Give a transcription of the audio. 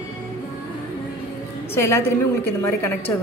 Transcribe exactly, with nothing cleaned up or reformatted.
So எல்லாத்துலேயுமே உங்களுக்கு இந்த மாதிரி கனெக்டர்.